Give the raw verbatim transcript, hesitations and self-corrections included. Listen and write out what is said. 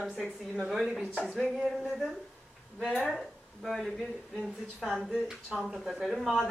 Seksiliğime böyle bir çizme giyerim dedim. Ve böyle bir vintage Fendi çanta takarım. Madem